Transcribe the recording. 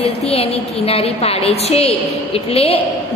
એની કિનારી પાડે છે. એટલે.